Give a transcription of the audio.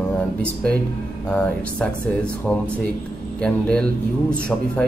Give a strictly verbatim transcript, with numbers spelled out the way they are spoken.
Despite its success, Homesick Candle use Shopify.